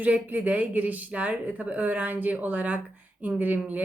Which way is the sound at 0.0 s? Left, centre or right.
Right.